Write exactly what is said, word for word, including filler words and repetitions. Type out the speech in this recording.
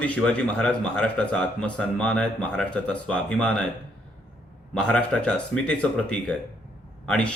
शिवाजी महाराज महाराष्ट्राचा आत्मसन्मान आहेत, महाराष्ट्राचा स्वाभिमान आहेत, महाराष्ट्राच्या अस्मितेचं प्रतीक आहेत आणि.